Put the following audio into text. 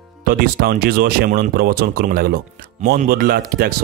तो दीस थावन जेजू अशें म्हणून प्रवचन करूंक लागलो, मन बदलात कित्याक.